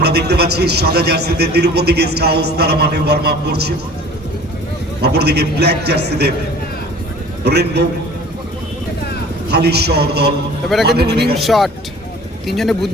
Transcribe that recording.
আমরা দেখতে পাচ্ছি সাদা জার্সিতে তিরুপতি গেস্ট হাউস, তারা মাঠে ওয়ার্ম আপ করছে। অপরদিকে ব্ল্যাক জার্সিতে রেনবো হালিশহর দল। তবে এটা কিন্তু উইনিং শট, তিনজনে।